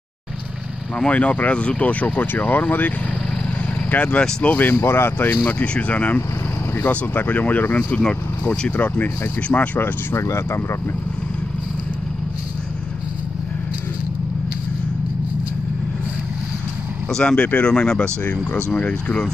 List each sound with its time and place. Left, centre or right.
0.9 s speech: left
3.9 s speech: left
4.2 s speech: centre
4.5 s speech: left
5.5 s speech: left
10.1 s speech: left
17.1 s speech: centre
18.2 s speech: left